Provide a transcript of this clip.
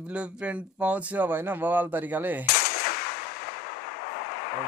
Blue print पाउँछु अब हैन बवाल तरिकाले।